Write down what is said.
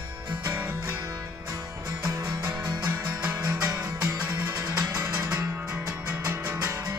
(no speech)